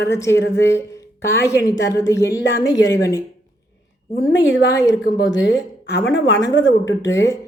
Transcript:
செய்கிறது, காய்கனி தர்றது எல்லாமே இறைவனே. உண்மை இதுவாக இருக்கும்போது அவனை வணங்குறதை விட்டுட்டு.